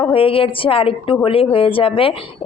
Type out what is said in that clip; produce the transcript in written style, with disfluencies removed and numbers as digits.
হয়ে গেছে, আর একটু হলেই হয়ে যাবে।